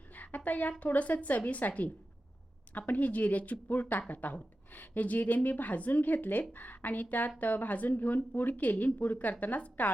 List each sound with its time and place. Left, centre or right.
0.1 s a woman's voice: left